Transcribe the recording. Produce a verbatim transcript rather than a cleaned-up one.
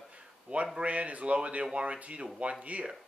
One brand has lowered their warranty to one year.